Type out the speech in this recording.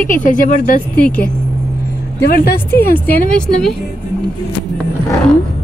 कैसे जबरदस्ती के, जबरदस्ती हंसते हैं ना वैष्णवी।